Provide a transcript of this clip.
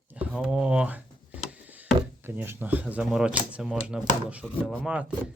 О, звісно, заморочитися можна було, щоб не ламати.